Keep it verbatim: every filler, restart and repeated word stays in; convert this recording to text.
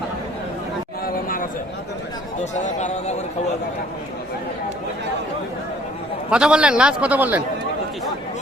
কত বললেন লাস্ট? কত বললেন?